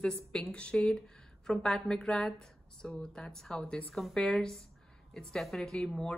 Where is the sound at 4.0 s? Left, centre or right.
Centre.